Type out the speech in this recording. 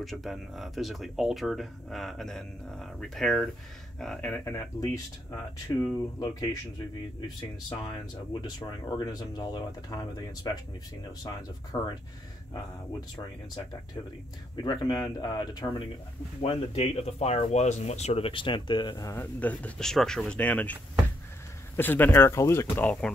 Which have been physically altered and then repaired, and at least two locations we've seen signs of wood-destroying organisms, although at the time of the inspection we've seen no signs of current wood-destroying insect activity. We'd recommend determining when the date of the fire was and what sort of extent the structure was damaged. This has been Eric Haluzik with All Corners.